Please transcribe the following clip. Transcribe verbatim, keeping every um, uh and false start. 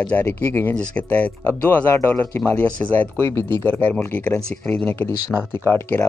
जारी की गई हैं, जिसके तहत अब दो हज़ार डॉलर की मालियत से ज़ायद कोई भी दीगर गैर मुल्की करेंसी खरीदने के लिए शनाख्ती कार्ड के अलावा।